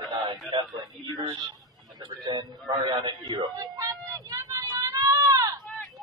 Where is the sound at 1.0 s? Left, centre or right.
Right.